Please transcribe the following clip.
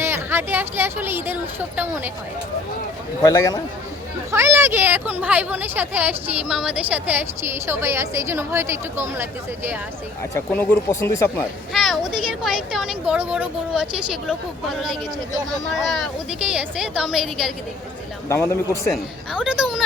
হাটে আসলে আসলে ঈদের উৎসবটা মনে হয়। ভয় লাগে না? ভয় লাগে, এখন ভাই বোনের সাথে আসছি, মামাদের সাথে আসছি, সবাই আছে, এই জন্য ভয়টা একটু কম লাগতেছে যে আসে। আচ্ছা, কোনো গরু পছন্দ হয়েছে আপনার? হ্যাঁ, ওদিকের কয়েকটা অনেক বড় বড় গরু আছে, সেগুলো খুব ভালো লেগেছে। তো মামারা ওদিকেই আছে, তো আমরা এদিকে আর কি দেখতেছিলাম। দামাদামি করছেন? ওটা তো।